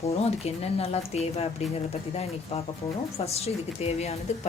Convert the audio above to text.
போகிறோம். அதுக்கு என்னென்னலாம் தேவை அப்படிங்கிறத பற்றி தான் இன்றைக்கி பார்க்க போகிறோம். ஃபஸ்ட்டு இதுக்கு தேவையானது.